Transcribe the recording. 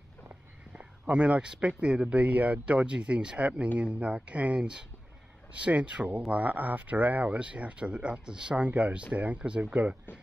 I mean, I expect there to be dodgy things happening in Cairns Central after hours, after the sun goes down, because they've got a